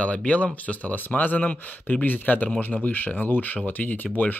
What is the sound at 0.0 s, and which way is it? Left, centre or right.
Speech, centre.